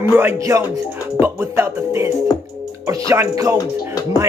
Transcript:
Roy Jones, but without the fist. Or Sean Combs. My